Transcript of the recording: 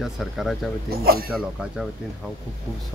सरकाराच्या वतीन, गोंयच्या लोकांच्या वतीन हांव खूब खूब.